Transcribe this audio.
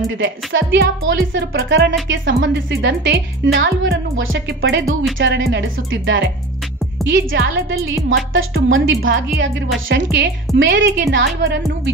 ಬಂದಿದೆ. ಸದ್ಯ ಪೊಲೀಸರು ಪ್ರಕರಣಕ್ಕೆ ಸಂಬಂಧಿಸಿದಂತೆ ನಾಲ್ವರನ್ನು ವಶಕ್ಕೆ ಪಡೆದು ವಿಚಾರಣೆ ನಡೆಸುತ್ತಿದ್ದಾರೆ. ಈ ಜಾಲದಲ್ಲಿ ಮತ್ತಷ್ಟು ಮಂದಿ ಭಾಗಿಯಾಗಿರುವ ಶಂಕೆ ಮೇರೆಗೆ ನಾಲ್ವರನ್ನು.